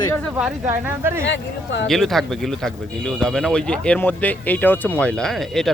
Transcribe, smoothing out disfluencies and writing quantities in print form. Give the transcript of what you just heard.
গিলু থাকবে, গিলু থাকবে, গিলু যাবে না। ওই যে এর মধ্যে এইটা হচ্ছে ময়লা, হ্যাঁ, এটা।